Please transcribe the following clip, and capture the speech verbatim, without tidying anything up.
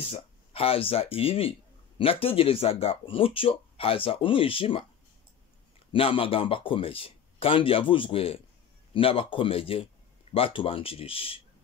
Haza ibibi, nategerezaga umucyo haza umwijima. Ni amagambo akomeye kandi yavuzwe n'abakomeye batubanjirije.